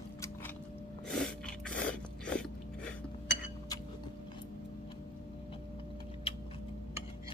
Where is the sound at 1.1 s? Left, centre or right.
Centre.